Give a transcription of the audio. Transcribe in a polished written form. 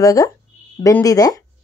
ಇವಾಗ ಬೆಂದಿದೆ.